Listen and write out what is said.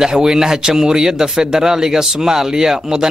Madaxweynaha Jamhuuriyadda Federaaliga Soomaaliya.